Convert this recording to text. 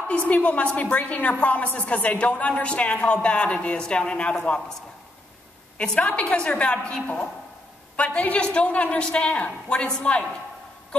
These people must be breaking their promises because they don't understand how bad it is down in Attawapiskat. It's not because they're bad people, but they just don't understand what it's like.